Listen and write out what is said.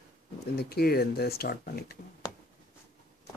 இந்த கீழே இருந்து ஸ்டார்ட் பண்ணிக்கலாம்.